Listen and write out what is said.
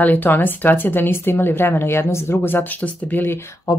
Da li je to ona situacija da niste imali vremena jedno za drugo zato što ste bili oba